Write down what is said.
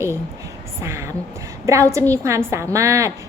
เอง 3. เราจะมีความสามารถ